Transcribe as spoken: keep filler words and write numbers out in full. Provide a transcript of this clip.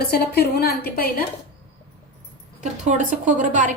त्याला फिरवून आणते पहिलं. तर थोडंसं खोबरं बारीक.